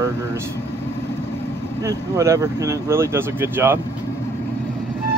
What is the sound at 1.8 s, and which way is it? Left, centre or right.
Speech, centre.